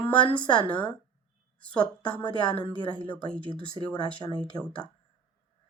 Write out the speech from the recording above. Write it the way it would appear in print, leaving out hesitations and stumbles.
माणसानं स्वतःमध्ये आनंदी राहिलं पाहिजे, दुसरीवर आशा नाही ठेवता.